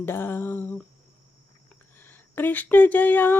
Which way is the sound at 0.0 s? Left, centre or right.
Left.